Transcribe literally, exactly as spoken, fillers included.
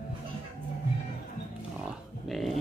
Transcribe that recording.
Oh, ini.